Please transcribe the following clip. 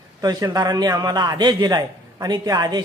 तहसीलदारांनी आम्हाला आदेश दिला आहे आणि ते आदेश.